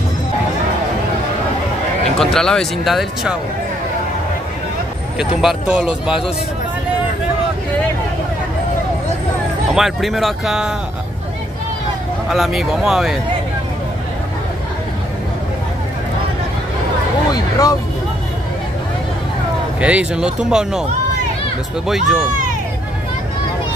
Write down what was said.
Encontrar la vecindad del Chavo. Hay que tumbar todos los vasos. Vamos a ver primero acá al amigo, vamos a ver. Uy, Rob. ¿Qué dicen? ¿Lo tumba o no? Después voy yo.